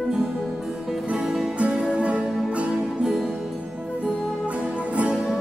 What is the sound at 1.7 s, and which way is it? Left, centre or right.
Music, right.